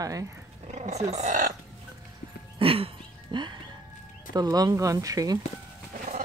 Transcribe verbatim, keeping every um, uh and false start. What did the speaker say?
This is the longan tree.